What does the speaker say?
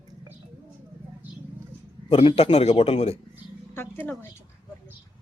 बरणीत टाकणार आहे का बॉटलमध्ये? टाकते ना ह्याच्यात भरले.